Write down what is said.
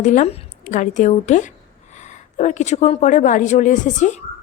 দিলাম গাড়িতে উঠে। এবার কিছুক্ষণ পরে বাড়ি চলে এসেছি।